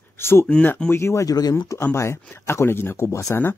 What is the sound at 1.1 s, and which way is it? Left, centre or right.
Speech, left.